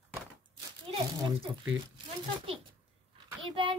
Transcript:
இது 150. 150. இது.